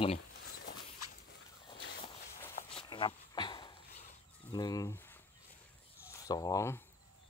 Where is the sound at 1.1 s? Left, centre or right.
Left.